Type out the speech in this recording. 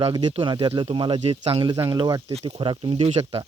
खुराक देतो ना, त्यातलं तुम्हाला जे चांगलं चांगलं वाटते ते खुराक तुम्ही देऊ शकता.